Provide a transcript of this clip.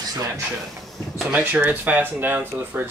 Snap shut. So make sure it's fastened down so the fridge